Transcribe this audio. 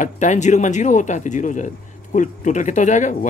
Ten 0 मान 0 होता है तो 0 हो जाएगा, कुल टोटल कितना हो जाएगा?